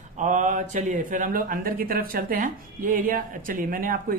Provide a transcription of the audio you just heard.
और चलिए फिर हम लोग अंदर की तरफ चलते हैं। ये एरिया चलिए मैंने आपको।